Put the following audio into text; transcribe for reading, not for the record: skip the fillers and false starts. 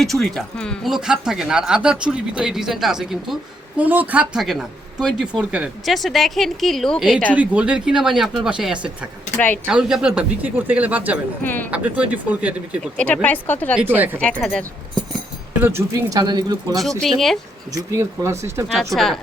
এই চুড়িটা কোনো খাত থাকে না, আর আদার চুড়ির ভিতরে এই ডিজাইনটা আছে কিন্তু কোনো খাত থাকে না, 24 ক্যারেট। জাস্ট দেখেন কি লুক এটা। এই চুড়ি গোল্ডের কিনা মানে আপনার বাসায় অ্যাসেট থাকা। কারণ কি আপনার বিক্রি করতে গেলে বাদ যাবে না, আপনি 24 ক্যারেটে বিক্রি করতে পারবেন। এটা প্রাইস কত রাখছেন? এটাও 1000। 1000। এটা ঝুপিং জানেন, এগুলো খোলার সিস্টেম। ঝুপিং এর? ঝুপিং এর খোলার সিস্টেম 400 টাকা।